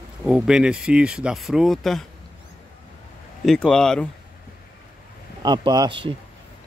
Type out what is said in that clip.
O benefício da fruta e, claro, a parte